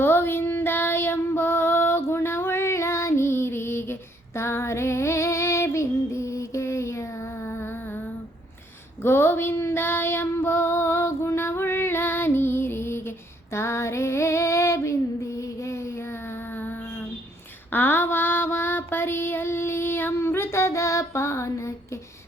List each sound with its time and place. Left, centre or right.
0.0 s female singing: left
9.0 s female singing: left
17.7 s child singing: left